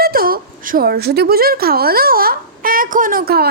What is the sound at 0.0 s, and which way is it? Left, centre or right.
A woman's voice, right.